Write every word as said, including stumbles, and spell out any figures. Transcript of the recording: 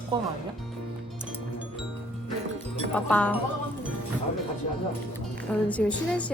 꽝 아니야? 빠빠. 저는 지금 쉬는.